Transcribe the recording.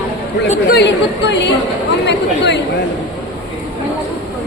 ಕುತ್ಕೊಳ್ಳಿ, ಕುತ್ಕೊಳ್ಳಿ, ಒಮ್ಮೆ ಕುತ್ಕೊಳ್ಳಿ.